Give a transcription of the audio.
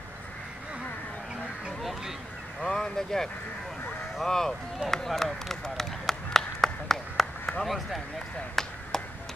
Lovely. On the jack. Wow. Too far off, too far off. Okay. Come on. Next time, next time.